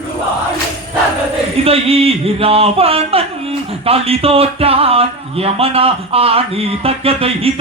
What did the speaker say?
ഇത് ഈ രാവണൻ കളി തോറ്റാൻ യമന ആണ് തകതൈ.